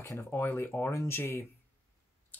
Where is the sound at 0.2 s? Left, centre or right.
Left.